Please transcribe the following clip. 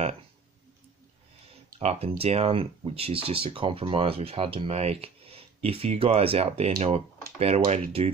Up and down, which is just a compromise we've had to make. If you guys out there know a better way to do